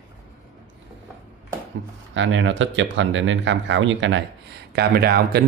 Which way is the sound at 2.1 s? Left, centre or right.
Right.